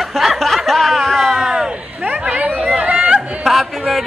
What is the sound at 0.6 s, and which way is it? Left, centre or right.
Music, centre.